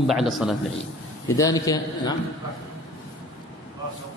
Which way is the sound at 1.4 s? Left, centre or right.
Centre.